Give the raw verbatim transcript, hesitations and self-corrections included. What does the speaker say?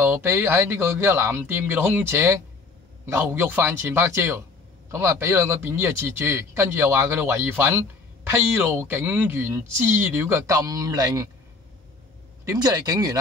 俾喺呢個呢個藍店叫做空姐牛肉飯前拍照，咁啊俾兩個便衣啊截住，跟住又話佢哋違反披露警員資料嘅禁令。點知係警員啊？